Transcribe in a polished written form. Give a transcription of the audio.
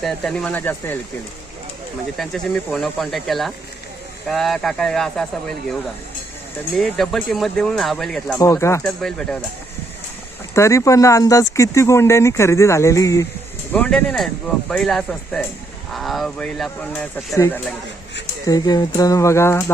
त्यांनी मला जास्त हेल्प केली. म्हणजे त्यांच्याशी मी फोनवर कॉन्टॅक्ट केला का काका असा असा बैल घेऊ का, तर मी डबल किंमत देऊन हा बैल घेतला. मला हो का? स्वस्तात बैल भेटवला. तरी पण अंदाज किती गोंड्यांनी खरेदी झालेली ही? गोंड्याने नाही, बैल हा स्वस्त आहे. हा बैल आपण 70,000ला घेतला. ठीक आहे मित्रांनो, बघा.